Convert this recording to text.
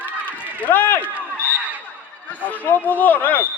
Грай! А що було, Рев?